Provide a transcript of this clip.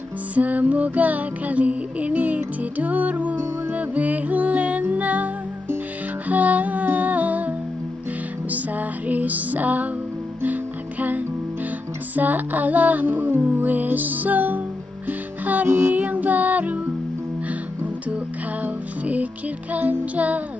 Semoga kali ini tidurmu lebih lena. Ha, usah risau akan masalahmu esok. Hari yang baru untuk kau fikirkan jalan.